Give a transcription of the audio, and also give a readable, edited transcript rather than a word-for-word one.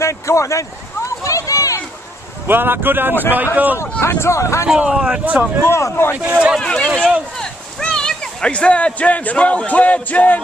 Then, go on then. Well, that good hands, Michael. Hands on, hands on. Go on, Tom, go on. He's there, James. Well played, James.